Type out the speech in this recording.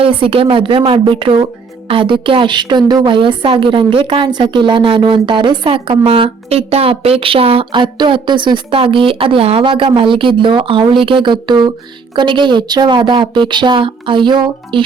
ವಯಸ್ಸಿಗೆ ಮದ್ವೆ ಮಾಡ್ಬಿಟ್ರು, ಅದಕ್ಕೆ ಅಷ್ಟೊಂದು ವಯಸ್ಸಾಗಿರಂಗೆ ಕಾಣ್ಸಕ್ಕಿಲ್ಲ ನಾನು ಅಂತಾರೆ ಸಾಕಮ್ಮ. ಇತ್ತ ಅಪೇಕ್ಷಾ ಹತ್ತು ಹತ್ತು ಸುಸ್ತಾಗಿ ಅದು ಯಾವಾಗ ಮಲಗಿದ್ಲೋ ಅವಳಿಗೆ ಗೊತ್ತು. ಕೊನೆಗೆ ಎಚ್ಚರವಾದ ಅಪೇಕ್ಷಾ, ಅಯ್ಯೋ.